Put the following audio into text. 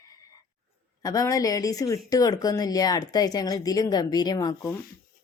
അപ്പോൾ നമ്മളെ ലേഡീസ് വിട്ട് കൊടുക്കൊന്നുമില്ല. അടുത്ത ആഴ്ച ഞങ്ങൾ ഇതിലും ഗംഭീരമാക്കും.